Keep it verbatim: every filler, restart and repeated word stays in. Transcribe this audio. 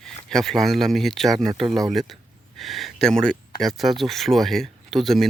ह्या फ्लांजला मी हे चार नटर लावलेत, त्यामुळे याचा जो फ्लो आहे तो जमीन.